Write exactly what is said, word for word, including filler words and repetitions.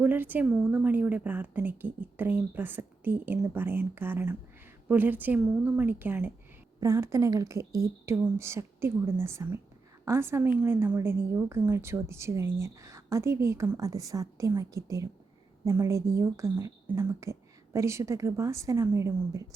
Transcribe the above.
പുലർച്ചെ മൂന്ന് മണിയുടെ പ്രാർത്ഥനയ്ക്ക് ഇത്രയും പ്രസക്തി എന്ന് പറയാൻ കാരണം, പുലർച്ചെ മൂന്ന് മണിക്കാണ് പ്രാർത്ഥനകൾക്ക് ഏറ്റവും ശക്തി കൂടുന്ന സമയം. ആ സമയങ്ങളിൽ നമ്മുടെ നിയോഗങ്ങൾ ചോദിച്ചു കഴിഞ്ഞാൽ അതിവേഗം അത് സാധ്യമാക്കി തരും. നമ്മളുടെ നിയോഗങ്ങൾ നമുക്ക് പരിശുദ്ധ കൃപാസനമ്മയുടെ മുമ്പിൽ.